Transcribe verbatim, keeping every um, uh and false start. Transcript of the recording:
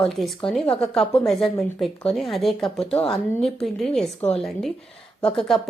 తీసుకొని ఒక cup measurement పెట్టుకొని అదే కప్పుతో అన్ని పిండి వేసుకోవాలండి. ఒక కప్పు.